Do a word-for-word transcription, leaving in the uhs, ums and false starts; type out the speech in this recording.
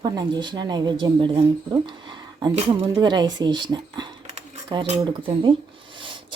అన్నం చేసిన నైవేద్యం పెడదాం ఇప్పుడు. అందుకే ముందుగా రైస్ వేసిన, కర్రీ ఉడుకుతుంది.